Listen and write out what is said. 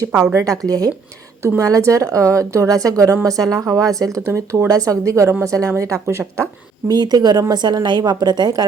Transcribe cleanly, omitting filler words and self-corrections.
Powder टाकली आहे. तुम्हाला जर थोडासा गरम मसाला हवा असेल तर तुम्ही थोडासा अगदी गरम मसाला यामध्ये टाकू शकता. मी इथे गरम मसाला नाही वापरत आहे, कारण